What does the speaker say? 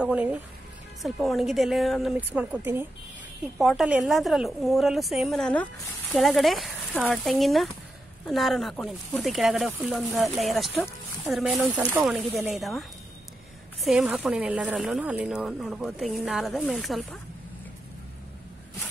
ತೊಗೊಂಡಿನಿ. ಸ್ವಲ್ಪ ಒಣಗಿದ ಎಲೆಯನ್ನು ಮಿಕ್ಸ್ ಮಾಡ್ಕೊತೀನಿ. ಈಗ ಪಾಟಲ್ಲಿ ಎಲ್ಲದರಲ್ಲೂ ಮೂರಲ್ಲೂ ಸೇಮ್ ನಾನು ಕೆಳಗಡೆ ತೆಂಗಿನ ನಾರನ್ನು ಹಾಕೊಂಡಿನಿ. ಪೂರ್ತಿ ಕೆಳಗಡೆ ಫುಲ್ ಒಂದು ಲೇಯರ್ ಅಷ್ಟು, ಅದ್ರ ಮೇಲೆ ಒಂದು ಸ್ವಲ್ಪ ಒಣಗಿದ ಎಲೆ ಇದಾವೆ, ಸೇಮ್ ಹಾಕೊಂಡಿನಿ ಎಲ್ಲದರಲ್ಲೂ. ಅಲ್ಲಿ ನೋಡ್ಬೋದು ತೆಂಗಿನ ನಾರದ ಮೇಲೆ ಸ್ವಲ್ಪ.